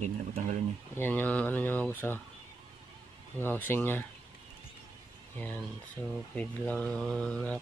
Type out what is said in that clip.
Hindi na patanggalin niya. Yan yung ano niya mga boss, oh. Yung housing niya. Yan. So pwede lang na.